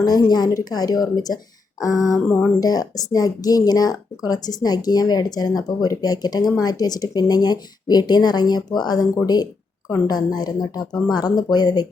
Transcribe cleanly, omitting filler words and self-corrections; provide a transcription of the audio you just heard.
ഞാനൊരു കാര്യം ഓർമ്മിച്ച, മോന്റെ സ്നഗ്ഗി ഇങ്ങനെ കുറച്ച് സ്നഗ്ഗി ഞാൻ മേടിച്ചായിരുന്നു. അപ്പോൾ ഒരു പാക്കറ്റ് അങ്ങ് മാറ്റി വെച്ചിട്ട് പിന്നെ ഞാൻ വീട്ടിൽ നിന്ന് ഇറങ്ങിയപ്പോൾ അതും കൂടി കൊണ്ടുവന്നായിരുന്നു കേട്ടോ. അപ്പം മറന്നു പോയി അത്.